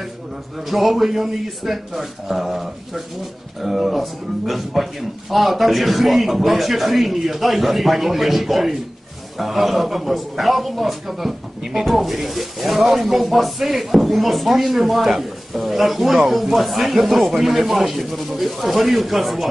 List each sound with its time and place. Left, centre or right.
0.7 s a man's voice: centre